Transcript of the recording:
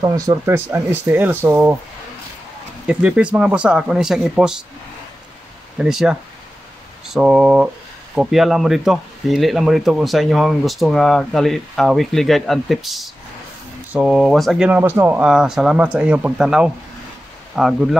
Atong Swertres and STL. So FB page, mga boss, ako ni siyang i-post kani siya. So kopya lang mo dito, pili lang mo dito kung sa inyong gusto nga weekly guide and tips. So once again, mga boss, no, salamat sa inyong pagtanaw. Good luck.